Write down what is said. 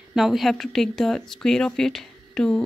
Now we have to take the square of it to